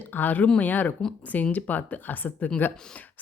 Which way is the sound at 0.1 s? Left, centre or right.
Left.